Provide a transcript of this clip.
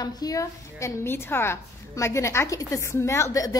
Come here and meet her. My goodness, I can the smell, the